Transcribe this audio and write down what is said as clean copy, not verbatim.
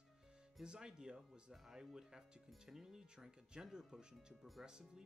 His idea was that I would have to continually drink a gender potion to progressively